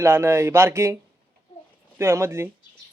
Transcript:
लहान ही बारकी तुझ्या मधली.